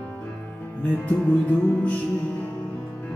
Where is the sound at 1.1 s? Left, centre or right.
Centre.